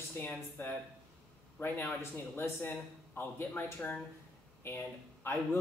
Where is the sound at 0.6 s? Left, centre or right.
Left.